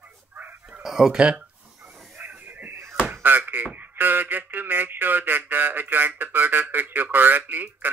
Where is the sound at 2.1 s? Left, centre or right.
Right.